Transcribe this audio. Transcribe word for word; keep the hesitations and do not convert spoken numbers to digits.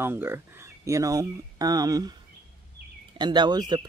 Longer, you know. Um, and that was the